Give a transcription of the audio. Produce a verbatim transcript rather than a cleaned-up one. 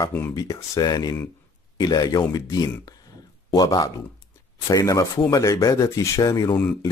بإحسان إلى يوم الدين. وبعد، فإن مفهوم العبادة شامل.